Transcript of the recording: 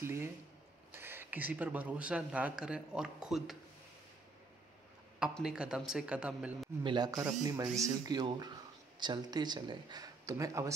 इसलिए किसी पर भरोसा ना करें और ख़ुद अपने कदम से कदम मिलाकर अपनी मंजिल की ओर चलते चलें। तुम्हें अवश्य।